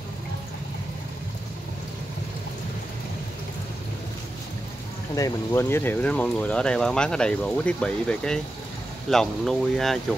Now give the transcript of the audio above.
Ở đây mình quên giới thiệu đến mọi người là ở đây bán có đầy đủ thiết bị về cái lồng nuôi chuột.